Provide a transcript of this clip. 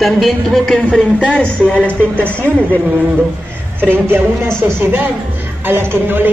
También tuvo que enfrentarse a las tentaciones del mundo, frente a una sociedad a la que no le